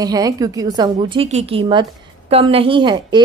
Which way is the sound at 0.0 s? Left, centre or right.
Centre.